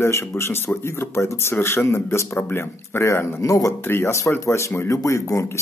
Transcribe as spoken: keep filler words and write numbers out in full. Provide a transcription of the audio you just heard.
Подавляющее большинство игр пойдут совершенно без проблем. Реально. Nova три, Асфальт восемь, любые гонки.